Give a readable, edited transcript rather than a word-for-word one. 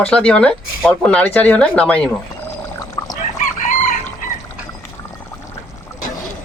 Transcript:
মশলা দিয়ে হনে অল্প নাড়ি চাড়ি হনে নামাই নিব।